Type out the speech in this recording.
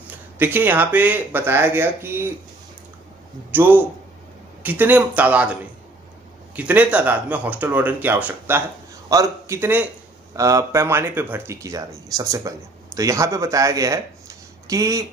देखिए यहाँ पे बताया गया कि जो कितने तादाद में हॉस्टल वार्डन की आवश्यकता है और कितने पैमाने पे भर्ती की जा रही है। सबसे पहले तो यहाँ पे बताया गया है कि